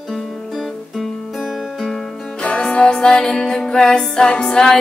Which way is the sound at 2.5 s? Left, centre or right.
Left.